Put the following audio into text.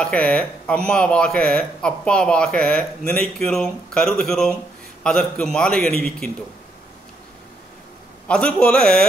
அம்மாவாக அப்பாவாக நினைக்கிறோம், கருதுகிறோம், அதற்கு மாலை அணிவிக்கின்றோம். அதுபோல.